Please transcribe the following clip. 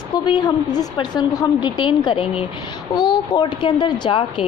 जिस पर्सन को हम डिटेन करेंगे वो कोर्ट के अंदर जाके।